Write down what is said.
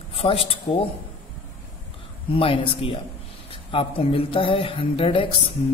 First को minus किया, आपको मिलता है 100x।